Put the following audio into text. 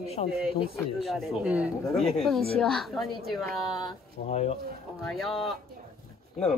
上次东四也是。こんにちは。こんにちは。おはよう。おはよう。